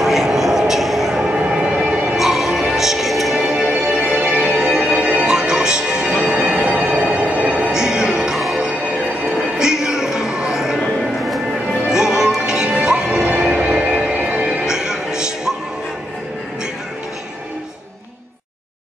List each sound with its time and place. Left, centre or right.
0.0 s a sound: centre
1.3 s vehicle: centre
2.1 s music: centre; by 7.7 s right
7.7 s music: centre
11.9 s music: centre